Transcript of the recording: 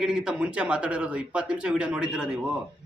ಮುಂಚೆ ಮಾತಾಡಿರೋದು 20 ನಿಮಿಷ ವಿಡಿಯೋ ನೋಡಿದ್ದೀರಾ ನೀವು?